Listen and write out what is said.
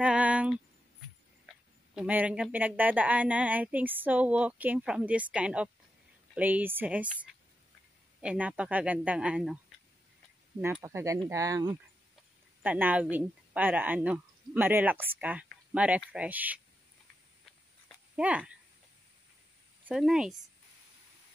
Lang. Kung mayroon kang pinagdadaanan, I think so, walking from this kind of places, eh napakagandang tanawin para ma-relax ka, ma-refresh. Yeah. So nice.